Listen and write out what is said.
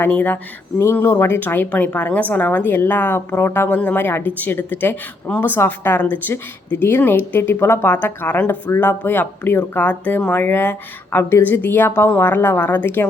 தனி தான். நீங்களும் ஒரு வாட்டி ட்ரை பண்ணி பாருங்கள். ஸோ நான் வந்து எல்லா பரோட்டாவும் வந்து இந்த மாதிரி அடித்து எடுத்துட்டேன். ரொம்ப சாஃப்டாக இருந்துச்சு. திடீர்னு 8:30 போல் பார்த்தா கரண்ட் ஃபுல்லாக போய் அப்படி ஒரு காற்று மழை அப்படி இருந்துச்சு. தியாப்பாவும் வரல, வர்றதுக்கே.